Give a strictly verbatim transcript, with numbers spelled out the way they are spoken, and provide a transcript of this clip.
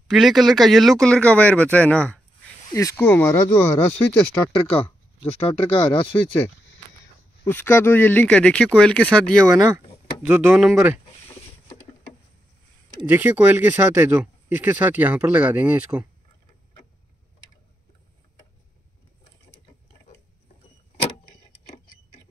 पीले कलर का, yellow colour का वायर बचा है ना, इसको हमारा जो हरा स्विच है स्टार्टर का, जो स्टार्टर का हरा स्विच है उसका जो ये लिंक है, देखिए कोयल के साथ दिया हुआ है ना, जो दो नंबर है, देखिए कोयल के साथ है जो, इसके साथ यहाँ पर लगा देंगे इसको।